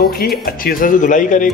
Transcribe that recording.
की अच्छी से धुलाई करेगा।